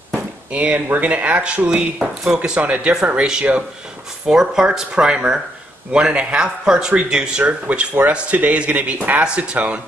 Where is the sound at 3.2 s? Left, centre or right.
Centre; by 9.2 s right.